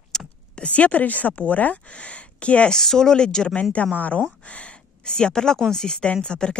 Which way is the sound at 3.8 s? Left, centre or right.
Left.